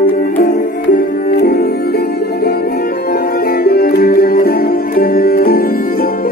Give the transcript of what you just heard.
(no speech)